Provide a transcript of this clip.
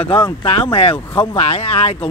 Con táo mèo không phải ai cũng.